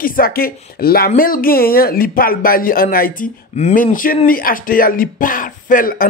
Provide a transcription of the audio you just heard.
Kisa ke lame l genyen an li pa al ba li an Ayiti, mansion li achte a li pa fè l an.